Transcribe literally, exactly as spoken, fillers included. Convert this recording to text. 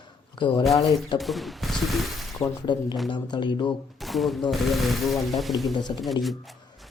Okay, ഒരാളെ ഇട്ടപ്പം ഇച്ചിരി confident. രണ്ടാമത്തെ ആൾ ഇടുമോ ഒക്കുമോ ഒന്നും അറിയാൻ. ചിലപ്പോൾ വണ്ടാ പിടിക്കും, ഡെസേർട്ടിന് അടിക്കും.